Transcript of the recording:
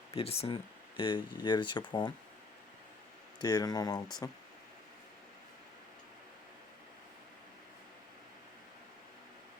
Birisinin yarıçapı 10, diğerinin 16.